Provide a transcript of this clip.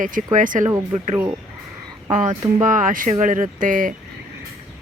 ಚಿಕ್ಕ ವಯಸ್ಸಲ್ಲಿ ಹೋಗಿಬಿಟ್ರು. ತುಂಬ ಆಸೆಗಳಿರುತ್ತೆ.